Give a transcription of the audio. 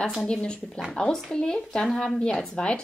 Erstmal neben dem Spielplan ausgelegt. Dann haben wir als